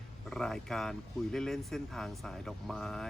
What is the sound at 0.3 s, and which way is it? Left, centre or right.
Speech, centre.